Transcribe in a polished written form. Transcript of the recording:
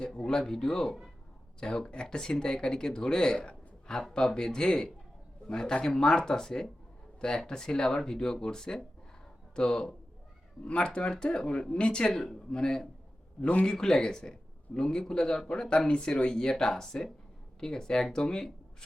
ওগুলা ভিডিও যাই হোক, একটা ছিনতাইকারীকে ধরে হাত পা বেঁধে মানে তাকে মারতাছে। তো একটা ছেলে আবার ভিডিও করছে। তো মারতে মারতে ওর নিচের মানে লুঙ্গি খুলে গেছে। লুঙ্গি খুলে যাওয়ার পরে তার নিচের ওই ইয়েটা আছে, ঠিক আছে, একদমই।